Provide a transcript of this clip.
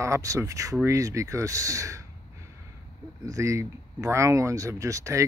Tops of trees because the brown ones have just